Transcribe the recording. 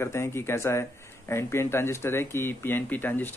करते हैं कि कैसा है, NPN transistor है कि PNP transistor.